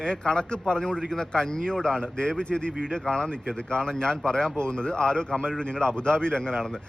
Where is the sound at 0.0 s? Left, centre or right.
Left.